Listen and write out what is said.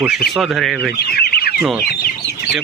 По 600 гривень. Ну,